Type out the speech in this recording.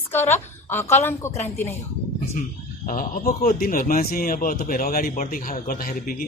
र कलमको क्रान्ति नै हो। अबको दिनहरूमा चाहिँ अब तपाईँहरू अगाडि बढ्दै गर्दाखेरि।